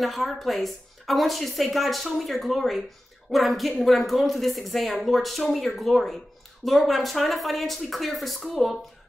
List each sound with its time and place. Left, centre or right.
0.0 s a woman's voice: centre